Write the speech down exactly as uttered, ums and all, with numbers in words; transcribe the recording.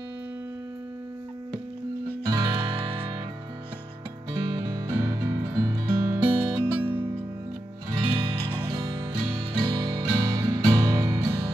(no speech)